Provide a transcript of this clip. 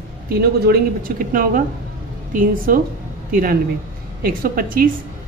तीनों को जोड़ेंगे बच्चों कितना होगा 393, 125।